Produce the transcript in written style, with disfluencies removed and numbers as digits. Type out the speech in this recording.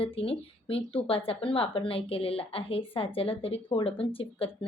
पद्धतीने मी तुपाचा पण वापर नाही केलेला आहे. साच्याला तरी थोडं पण चिपकत नाही.